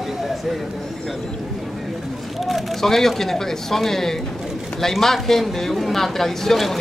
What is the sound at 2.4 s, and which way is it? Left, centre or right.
Speech, centre.